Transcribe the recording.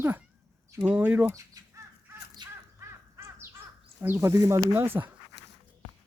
가. 이리 와. 아이고, 바닥에 마중 나왔어.